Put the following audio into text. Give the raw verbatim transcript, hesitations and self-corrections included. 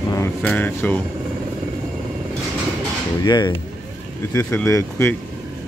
You know what I'm saying? So, so yeah, it's just a little quick.